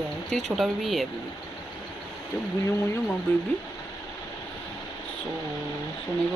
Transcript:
Actually छोटा baby है अभी भी, तो गुलू मुलू माँ बेबी। सो सोने को।